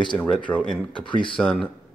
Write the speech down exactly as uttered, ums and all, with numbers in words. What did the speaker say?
In retro, in Capri Sun.